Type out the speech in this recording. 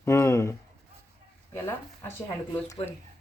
याला असे hand gloves पण आहे.